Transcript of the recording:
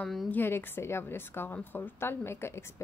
Երեք սերիա, որ ես կարող եմ խորհուրդ տալ, մեկը։